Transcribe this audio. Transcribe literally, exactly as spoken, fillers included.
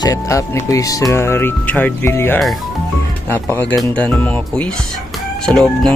Set up ni Kuya Richard Villar. Napakaganda ng mga quiz. Sa loob ng